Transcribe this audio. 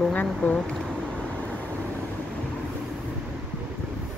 Tulungan ko.